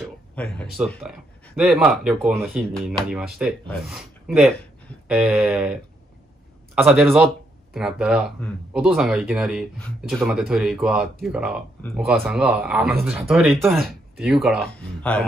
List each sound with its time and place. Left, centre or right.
0.0 s speech: centre